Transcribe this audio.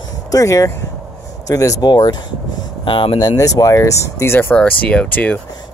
Through here, through this board, and then these wires, these are for our CO2.